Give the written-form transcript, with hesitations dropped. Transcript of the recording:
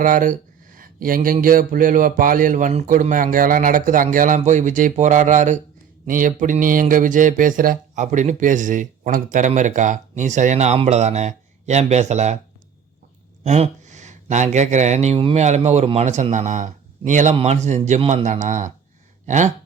எங்கெங்கேயோ பிள்ளைகள் பாலியல் வன்கொடுமை அங்கெல்லாம் நடக்குது, அங்கெல்லாம் போய் விஜய் போராடுறாரு. நீ எப்படி நீ எங்கள் விஜயை பேசுகிற அப்படின்னு பேசு. உனக்கு திறமை இருக்கா? நீ சரியான ஆம்பளை தானே, ஏன் பேசலை? ம், நான் கேட்குறேன், நீ உண்மையாலுமே ஒரு மனுஷன் தானா? நீ எல்லாம் மனுஷன் ஜெம்மன் தானா? ஆ?